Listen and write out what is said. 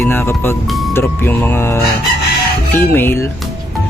Nakakapag-drop yung mga female.